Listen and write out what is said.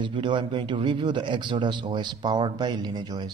This video I'm going to review the ExodusOS powered by LineageOS.